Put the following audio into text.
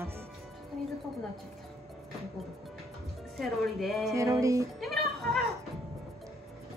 ちょっと水っぽくなっちゃった。セロリです。セロリ。やめろ。